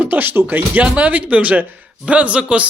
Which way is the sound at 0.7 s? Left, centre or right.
Right.